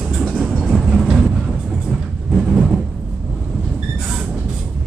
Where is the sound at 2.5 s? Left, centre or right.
Centre.